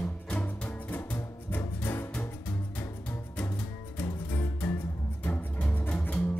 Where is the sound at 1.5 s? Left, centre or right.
Left.